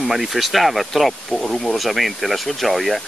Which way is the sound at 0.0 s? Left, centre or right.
Centre.